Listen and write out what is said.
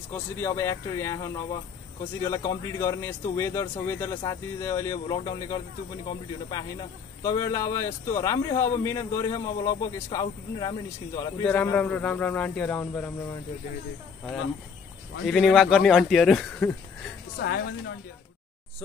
कसरी अब एक्टर यहाँ छन्, अब कसरी यसलाई कम्प्लिट गर्ने, यस्तो वेदर छ, वेदरलाई साथ दिँदै अहिले अब लकडाउनले गर्दा त्यो पनि कम्प्लिट हुन पाएन। तपाईँहरूलाई अब यस्तो राम्रै छ, अब मिहिनेत गरेको अब लगभग यसको आउटपुट पनि राम्रै निस्किन्छ होला। राम्रो राम्रो राम्रो राम्रो आन्टीहरू आउनुभयो, राम्रो राम्रो आन्टीहरू देखाइदियो। इभिनिङ वाक गर्ने आन्टीहरू। यसो हाई भनिदिनु आन्टीहरू।